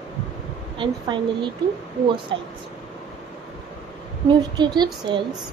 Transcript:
and finally to oocytes. Nutritive cells.